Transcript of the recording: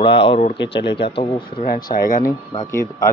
उड़ा और उड़ के चले गया तो वो फिर फ्रेंड्स आएगा नहीं। बाकी आज।